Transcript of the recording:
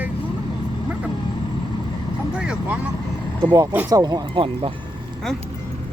มันกับทำไทยกับของเนาะ กระบอกมันเศร้าห่อนบ่ ฮะ